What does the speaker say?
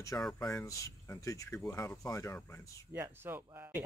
Gyroplanes and teach people how to fly gyroplanes. Yeah, so.